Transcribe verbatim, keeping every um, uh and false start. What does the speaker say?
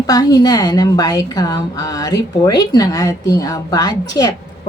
Pahina ng BICAM uh, report ng ating uh, budget.